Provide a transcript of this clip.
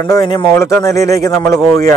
ഇനി മുകളിലത്തെ നിലയിലേക്ക് നമ്മൾ പോവുകയാണ്.